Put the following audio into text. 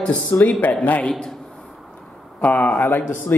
To sleep at night. I like to sleep.